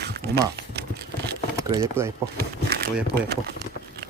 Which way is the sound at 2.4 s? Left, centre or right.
Right.